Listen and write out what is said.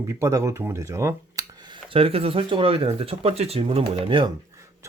밑바닥으로 두면 되죠. 자, 이렇게 해서 설정을 하게 되는데 첫 번째 질문은 뭐냐면,